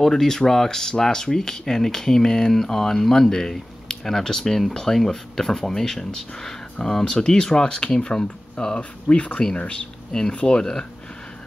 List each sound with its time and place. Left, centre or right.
0.0 s speech: centre